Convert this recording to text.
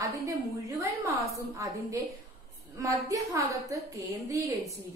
അതിന്റെ മുഴുവൻ മാസും അതിന്റെ മധ്യഭാഗത്ത് കേന്ദ്രീകരിച്ചിരിക്കുന്നു.